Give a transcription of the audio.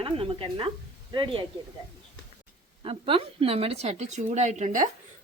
നമുക്ക് എണ്ണ റെഡിയാക്കിയെടുക്കാൻ. അപ്പം നമ്മുടെ ചട്ടി ചൂടായിട്ടുണ്ട്.